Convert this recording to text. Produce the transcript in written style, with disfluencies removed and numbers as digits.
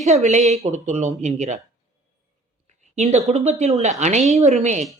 விலையை கொடுத்துள்ளோம் என்கிறார். இந்த குடும்பத்தில் உள்ள அனைவருமே